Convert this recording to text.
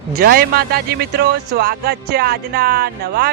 જય માતાજી મિત્રો, સ્વાગત છે આજના નવા.